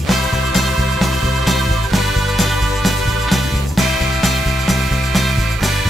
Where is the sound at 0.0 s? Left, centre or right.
Centre.